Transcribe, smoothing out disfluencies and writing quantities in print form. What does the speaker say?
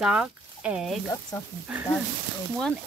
Duck egg. Lots of duck egg. One.